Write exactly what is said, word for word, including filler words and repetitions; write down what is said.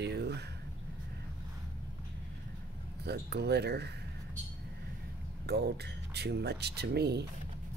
Do the glitter. Gold too much to me.